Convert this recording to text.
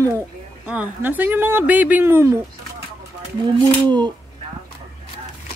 Mumu. Ah, nasan yung mga babyng mumu? Mumu.